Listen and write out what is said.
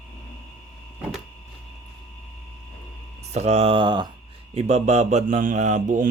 Saka ibababad ng buong